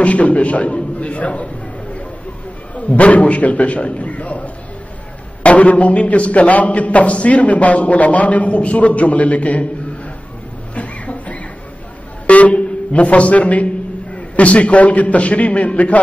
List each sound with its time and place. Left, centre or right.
0.0 s a man's voice: left
2.9 s a man's voice: left
10.7 s a sound: left
12.3 s a man's voice: left